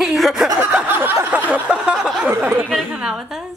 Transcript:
Are you going to come out with us?